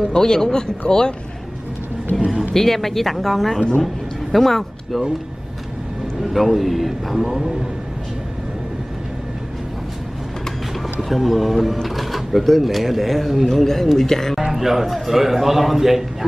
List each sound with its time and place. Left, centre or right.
0.2 s speech: centre
2.1 s a sound: left
2.5 s speech: centre
6.2 s speech: centre
11.1 s speech: centre
13.6 s speech: centre
14.4 s a man's voice: centre